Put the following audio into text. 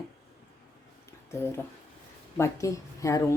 तर बाकी ह्या रूम.